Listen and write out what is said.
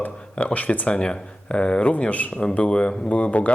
Oświecenie również były bogate.